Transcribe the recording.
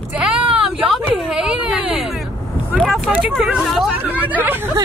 Damn, you all be hating. Look how fucking Caitlin outside the window.